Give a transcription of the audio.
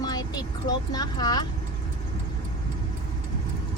ไมล์ติดครบนะคะ